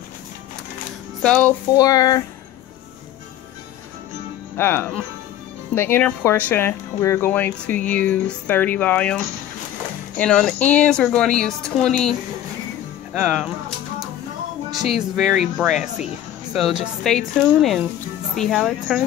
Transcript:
So for the inner portion, we're going to use 30 volume, and on the ends we're going to use 20. She's very brassy, so just stay tuned and see how it turns.